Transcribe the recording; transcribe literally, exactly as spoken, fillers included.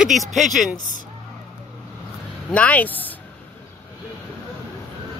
At these pigeons. Nice.